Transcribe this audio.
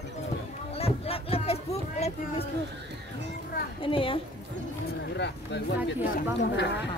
Live Facebook, live di Facebook. Ini ya. Murah, buy one get one.